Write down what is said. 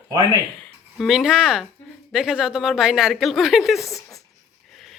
হয় নাই। মিনহা, দেখে যাও তোমার ভাই নারকেল করে দিচ্ছে।